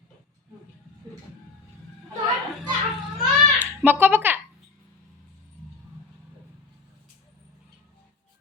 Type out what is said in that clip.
ಮಕ್ಕೋಬೇಕ.